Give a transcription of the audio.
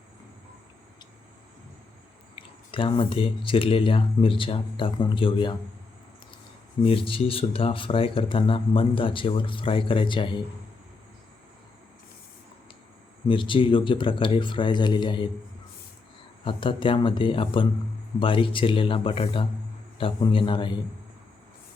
त्यामध्ये चिरलेल्या मिरच्या टाकून घेऊया. मिरचीसुद्धा फ्राय करताना मंद आचेवर फ्राय करायची आहे. मिरची योग्य प्रकारे फ्राय झालेली आहेत. आता त्यामध्ये आपण बारीक चिरलेला बटाटा टाकून घेणार आहे.